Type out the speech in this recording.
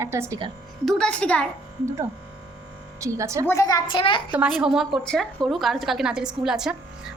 একটা স্টিকার। দুটো স্টিকার। দুটো, ঠিক আছে। বোঝা যাচ্ছে না। তো মাহি হোমওয়ার্ক করছে, করুক। আর কালকে নাচের স্কুল আছে।